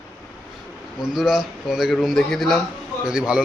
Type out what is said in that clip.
বন্ধুরা, তোমাদেরকে রুম দেখিয়ে দিলাম, যদি ভালো।